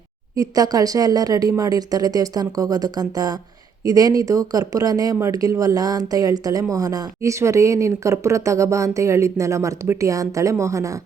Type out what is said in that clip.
ಇತ್ತ ಕಳಶ ಎಲ್ಲ ರೆಡಿ ಮಾಡಿರ್ತಾರೆ ದೇವಸ್ಥಾನಕ್ಕೆ ಹೋಗೋದಕ್ಕಂತ. ಇದೇನಿದು ಕರ್ಪೂರನೇ ಮಡ್ಗಿಲ್ವಲ್ಲ ಅಂತ ಹೇಳ್ತಾಳೆ ಮೋಹನ. ಈಶ್ವರಿ, ನೀನು ಕರ್ಪೂರ ತಗೋಬಾ ಅಂತ ಹೇಳಿದ್ನಲ್ಲ, ಮರ್ತ್ಬಿಟ್ಟಿಯಾ ಅಂತಾಳೆ ಮೋಹನ.